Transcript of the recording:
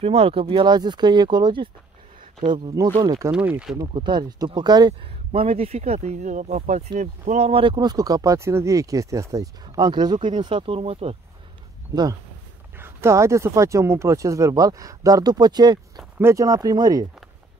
Primarul, că el a zis că e ecologist. Că nu, domnule, că nu e, că nu cu tare. După care m-am edificat, aparține, până la urmă am recunoscut că aparține de ei chestia asta aici. Am crezut că e din satul următor. Da. Da, haideți să facem un proces verbal, dar după ce mergem la primărie.